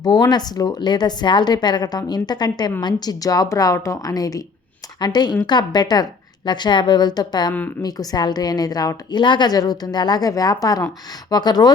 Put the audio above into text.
బోనస్లు లేదా శాలరీ పెరగటం, ఇంతకంటే మంచి జాబ్ రావటం అనేది, అంటే ఇంకా బెటర్ 1,50,000తో మీకు శాలరీ అనేది రావటం ఇలాగా జరుగుతుంది. అలాగే వ్యాపారం ఒక రోజు.